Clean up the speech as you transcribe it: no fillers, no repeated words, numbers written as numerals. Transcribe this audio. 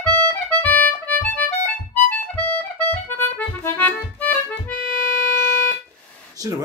Silhouette.